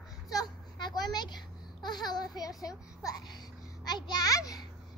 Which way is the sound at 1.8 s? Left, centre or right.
Left.